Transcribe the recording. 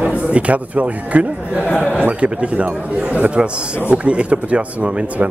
Ik had het wel gekunnen, maar ik heb het niet gedaan. Het was ook niet echt op het juiste moment, want